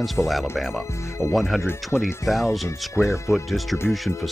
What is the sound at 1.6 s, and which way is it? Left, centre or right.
Speech, left.